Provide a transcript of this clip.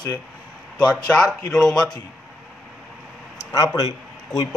છે. તો આ ચાર કિરણોમાંથી આપણે કોઈ.